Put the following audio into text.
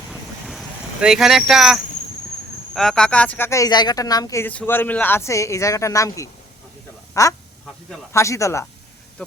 তো এখানে একটা কাকা আছে। কাকা, এই জায়গাটার নাম কি? এই যে সুগার মিল আছে, এই জায়গাটার নাম কি? হ্যাঁ, ফাঁসিতলা। তো।